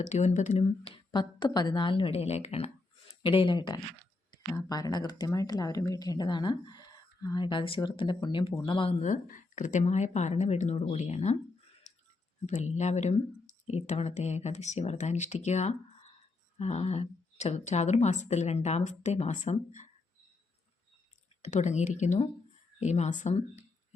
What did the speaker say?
29-നും 10:14-നും ഇടയിലായിട്ടാണ്. പാരണ കൃത്യമായിട്ട് എല്ലാവരും വീട്ടേണ്ടതാണ്. ഏകാദശി വ്രതത്തിന്റെ പുണ്യം പൂർണ്ണമാകുന്നത് കൃത്യമായ പാരണ വീടുന്നതോടുകൂടിയാണ്. അപ്പോൾ എല്ലാവരും ഇത്തവണത്തെ ഏകാദശി വ്രതം അനുഷ്ഠിക്കുക. ചാതുർമാസത്തിൽ രണ്ടാമത്തെ മാസം തുടങ്ങിയിരിക്കുന്നു. ഈ മാസം.